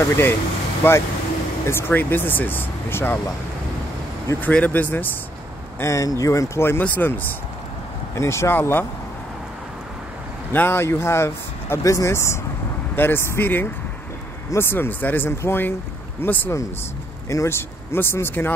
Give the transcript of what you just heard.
Every day, but it's create businesses, inshallah. You create a business and you employ Muslims, and inshallah, now you have a business that is feeding Muslims, that is employing Muslims, in which Muslims can.